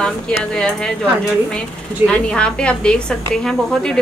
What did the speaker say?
काम किया गया है जॉर्जेट में। एंड यहाँ पे आप देख सकते हैं बहुत ही।